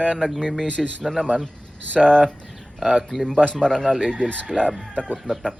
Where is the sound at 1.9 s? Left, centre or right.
Left.